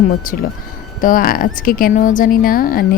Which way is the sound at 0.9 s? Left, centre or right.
Left.